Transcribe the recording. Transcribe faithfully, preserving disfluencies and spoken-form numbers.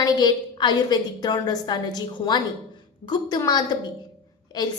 Gate આયુર્વેદિક ત્રણ રસ્તા નજીક હોવાની ગુપ્ત માહિતી. એલ.